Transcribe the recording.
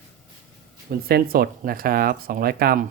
วุ้นเส้นสดนะครับ200 กรัม